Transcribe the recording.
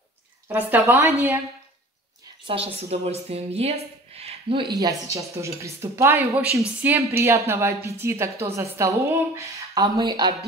Расставание. Саша с удовольствием ест. Ну и я сейчас тоже приступаю. В общем, всем приятного аппетита, кто за столом. А мы обедаем.